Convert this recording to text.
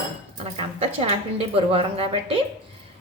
మనకంతా శనగపిండి బరువారం కాబట్టి.